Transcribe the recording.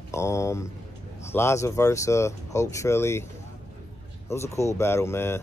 Eliza Versa, Hope Trilly. It was a cool battle, man.